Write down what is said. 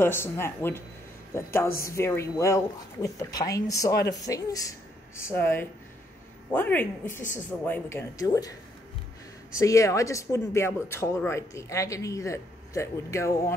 Person that does very well with the pain side of things. So wondering if this is the way we're going to do it. So yeah, I just wouldn't be able to tolerate the agony that would go on.